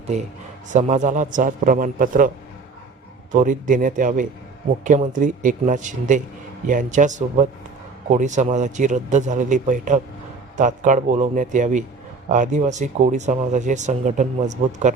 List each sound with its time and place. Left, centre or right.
0.1 s speech: right
3.3 s speech: right